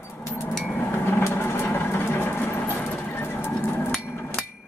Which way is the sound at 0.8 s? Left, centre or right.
Left.